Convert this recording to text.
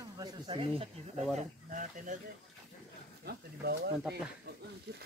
Di sini ada warung. Mantap lah.